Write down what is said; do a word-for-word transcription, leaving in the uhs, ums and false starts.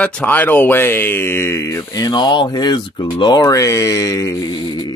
Tidal Wave in all his glory.